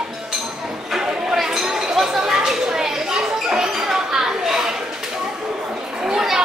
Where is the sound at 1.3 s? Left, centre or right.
Centre.